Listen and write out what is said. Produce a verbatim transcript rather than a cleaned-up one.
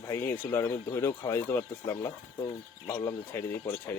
ভেঙে গেছিলো আর আমি ধরেও খাওয়াই দিতে পারতেছিলাম না, তো ভাবলাম যে ছাড়িয়ে দিই, পরে ছাড়িয়ে।